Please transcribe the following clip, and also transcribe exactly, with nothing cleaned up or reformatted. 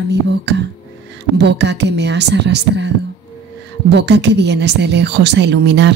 Mi boca, boca que me has arrastrado, boca que vienes de lejos a iluminar.